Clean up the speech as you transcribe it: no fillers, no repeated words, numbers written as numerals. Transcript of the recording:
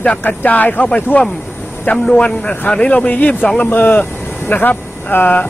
จะกระจายเข้าไปท่วมจำนวนคราวนี้เรามี 22 อำเภอนะครับ